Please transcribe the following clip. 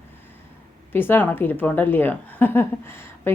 Pizza കണക്ക് ഇരിപ്പുണ്ടല്ലയോ. അപ്പോൾ.